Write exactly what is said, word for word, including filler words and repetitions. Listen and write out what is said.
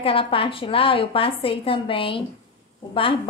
Aquela parte lá, eu passei também o barbante.